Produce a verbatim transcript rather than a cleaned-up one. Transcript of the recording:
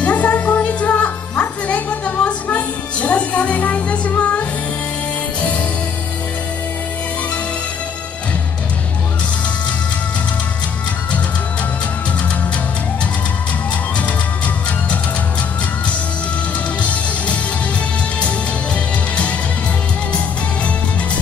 皆さんこんにちは、松玲子と申します。よろしくお願いいたします。